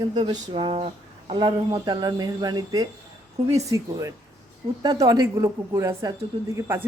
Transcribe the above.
কিন্তু বেশ আল্লাহর রহমত, আল্লাহর মেহরবানিতে খুবই সিকিউর। কুত্তা তো অনেকগুলো কুকুর আছে, আর চতুর্দিকে পাঁচিল।